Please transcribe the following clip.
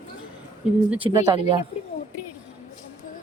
இது வந்து சின்ன தாலியா?